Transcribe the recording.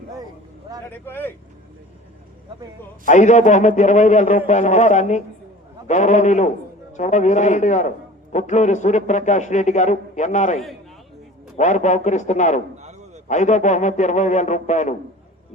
ఐదో బహుమతి 20,000 రూపాయల మొత్తాన్ని గౌరవనీయులు చొవ వీరారెడ్డి గారు, పుట్లూరి సూర్యప్రకాష్ రెడ్డి గారు ఎన్ఆర్ఐ వారు బహుకరిస్తున్నారు. ఐదో బహుమతి 20,000 రూపాయలు.